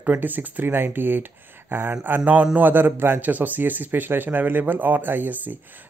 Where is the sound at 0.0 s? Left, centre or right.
Right.